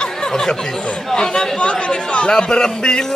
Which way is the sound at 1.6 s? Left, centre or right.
Left.